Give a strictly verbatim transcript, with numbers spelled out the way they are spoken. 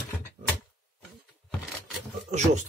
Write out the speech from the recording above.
жестко.